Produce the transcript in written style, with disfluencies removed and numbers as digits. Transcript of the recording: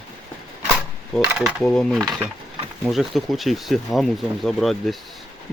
Поломився. Може, хто хоче і всі гамузом забрати десь.